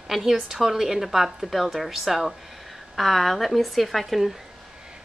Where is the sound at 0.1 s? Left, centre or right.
Centre.